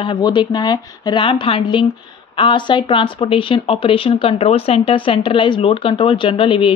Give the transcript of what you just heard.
है वो देखना है, ramp handling, site transportation, operation control centre, centralise load control, general.